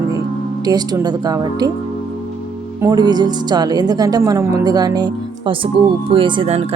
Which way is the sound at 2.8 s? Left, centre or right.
Centre.